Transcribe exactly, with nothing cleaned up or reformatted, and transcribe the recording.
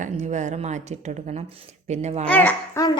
ഇനി വേറെ മാറ്റിയിട്ട് കൊടുക്കണം. പിന്നെ വള.